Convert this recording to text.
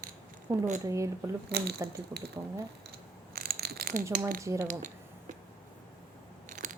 பூண்டு ஒரு 7 பல் பூண்டு தட்டி போட்டுக்கோங்க. கொஞ்சமாக ஜீரகம்.